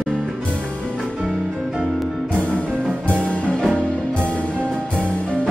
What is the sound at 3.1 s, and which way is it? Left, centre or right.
Music, left.